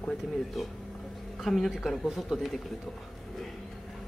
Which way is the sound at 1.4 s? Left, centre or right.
Centre.